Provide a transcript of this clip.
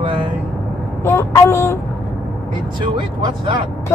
No, I mean Intuit? What's that?